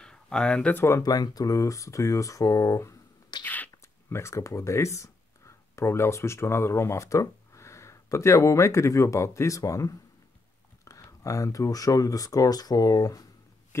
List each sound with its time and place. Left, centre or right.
0.0 s a sound: centre
0.7 s speech: left
1.0 s speech: left
3.4 s whispering: left
4.1 s speech: left
11.0 s speech: left